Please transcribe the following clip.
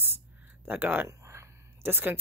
That got discontinued.